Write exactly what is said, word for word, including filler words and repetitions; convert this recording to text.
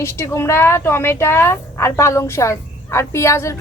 মিষ্টি কুমড়া, টমেটো আর পালং শাক আর পেঁয়াজের।